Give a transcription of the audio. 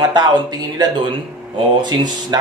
Tao, tingin nila doon, o since